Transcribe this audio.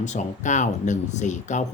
329 1496